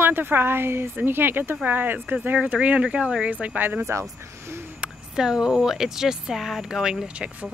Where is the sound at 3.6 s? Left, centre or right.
Right.